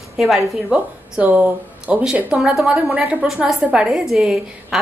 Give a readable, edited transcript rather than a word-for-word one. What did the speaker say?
বাড়ি ফিরবো। সো অভিষেক, তোমাদের মনে একটা প্রশ্ন আসতে পারে যে